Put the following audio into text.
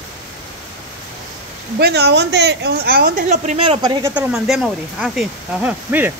Bueno, ¿a dónde es lo primero? Parece que te lo mandé, Mauri. Ah, sí. Ajá, mire.